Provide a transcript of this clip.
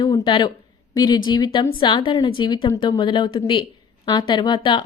ఉంటారు. వీరి జీవితం సాధారణ జీవితంతో మొదలవుతుంది. ఆ తర్వాత